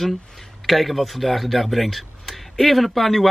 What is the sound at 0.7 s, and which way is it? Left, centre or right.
Speech, centre.